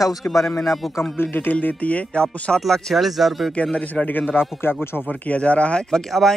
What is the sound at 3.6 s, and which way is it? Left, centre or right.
Speech, left.